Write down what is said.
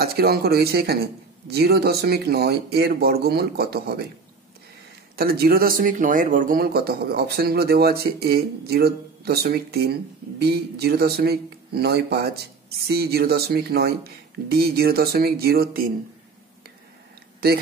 আজকের অঙ্ক রয়েছে এখানে 0.9 এর বর্গমূল কত হবে। তাহলে 0.9 এর বর্গমূল কত হবে? অপশানগুলো দেওয়া আছে এ 0.3, বি 0.95, সি 0.9, ডি 0.03। তো।